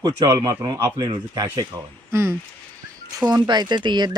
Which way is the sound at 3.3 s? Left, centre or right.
Right.